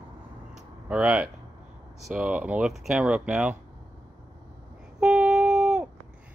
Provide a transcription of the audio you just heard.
All right, so I'm gonna lift the camera up now.